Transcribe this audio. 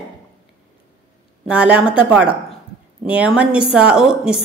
നാലാമത്തെ പാഠം നിയമൻ നിസാഉ.